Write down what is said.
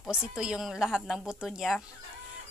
Tapos ito yung lahat ng buto niya.